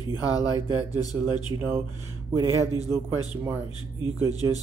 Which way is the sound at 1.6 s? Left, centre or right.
Centre.